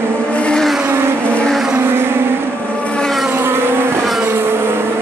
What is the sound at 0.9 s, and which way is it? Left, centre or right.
Vehicle, right.